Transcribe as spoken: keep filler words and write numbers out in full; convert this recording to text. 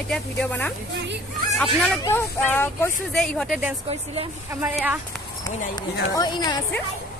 এতিয়া ভিডিঅ' বনাম। আপোনালোকেও কৈছো যে ইহঁতে ডেন্স কৰিছিলে। আমাৰ এয়া, অঁ, ই নাই আছে।